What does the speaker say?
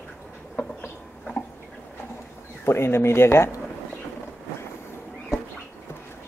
Put in the media guard.